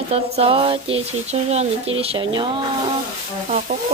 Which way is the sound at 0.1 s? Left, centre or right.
Right.